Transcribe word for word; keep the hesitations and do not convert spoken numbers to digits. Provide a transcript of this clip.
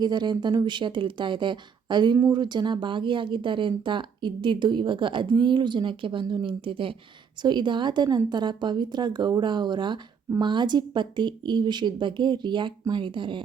ಇದ್ದಾರೆ ಅಂತಲೂ ವಿಷಯ ತಿಳಿತಾ ಇದೆ. ಹದಿಮೂರು ಜನ ಭಾಗಿಯಾಗಿದ್ದಾರೆ ಅಂತ ಇದ್ದಿದ್ದು ಇವಾಗ ಹದಿನೇಳು ಜನಕ್ಕೆ ಬಂದು ನಿಂತಿದೆ. ಸೊ ಇದಾದ ನಂತರ ಪವಿತ್ರ ಗೌಡ ಅವರ ಮಾಜಿ ಪತಿ ಈ ವಿಷಯದ ಬಗ್ಗೆ ರಿಯಾಕ್ಟ್ ಮಾಡಿದ್ದಾರೆ.